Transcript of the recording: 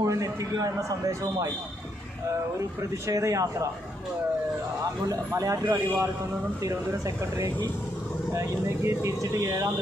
മുഴുവൻ എത്തിക്കുക എന്ന സന്ദേശവുമായി ഒരു പ്രതിഷേധ യാത്ര മലയാറ്റൂർ അടിവാരത്തു നിന്നും തിരുവനന്തപുരം സെക്രട്ടറിയേക്ക് ഇന്നേക്ക് തിരിച്ചിട്ട് 7-ാം.